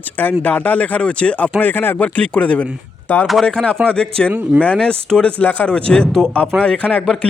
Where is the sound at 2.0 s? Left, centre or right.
Left.